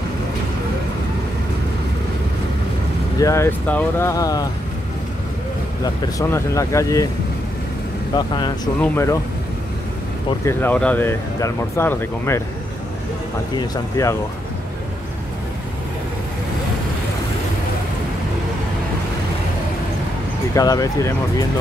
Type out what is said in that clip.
Ya a esta hora las personas en la calle bajan su número porque es la hora de almorzar, de comer aquí en Santiago. Y cada vez iremos viendo